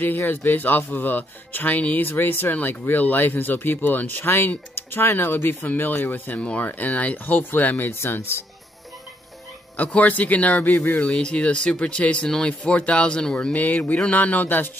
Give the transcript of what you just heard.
Here is based off of a Chinese racer in like real life, and so people in China would be familiar with him more, and hopefully I made sense. Of course, he can never be re-released. He's a Superchase and only 4,000 were made. We do not know if that's